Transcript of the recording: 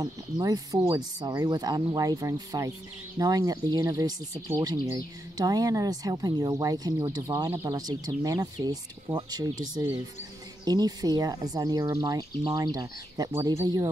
Move forward, with unwavering faith, knowing that the universe is supporting you. Diana is helping you awaken your divine ability to manifest what you deserve. Any fear is only a reminder that whatever you are